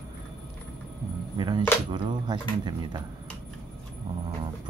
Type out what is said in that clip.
이런 식으로 하시면 됩니다.